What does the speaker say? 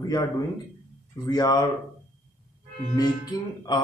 We are making a